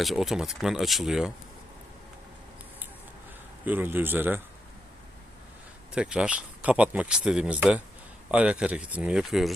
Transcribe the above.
Otomatikman açılıyor. Görüldüğü üzere tekrar kapatmak istediğimizde ayak hareketini yapıyoruz.